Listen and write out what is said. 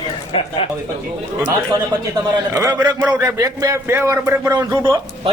1225 તમારા. હવે બ્રેક મરાવો સાહેબ, એક બે બે વાર બ્રેક મરાવવાનું છૂટો.